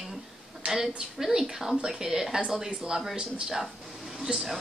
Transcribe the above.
And it's really complicated. It has all these levers and stuff. Just own.